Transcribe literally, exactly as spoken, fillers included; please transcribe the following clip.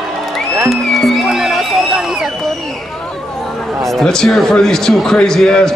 Se ponen las organizatorii. Let's hear it for these two crazy ass.